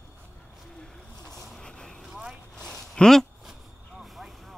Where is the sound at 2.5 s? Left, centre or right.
Centre.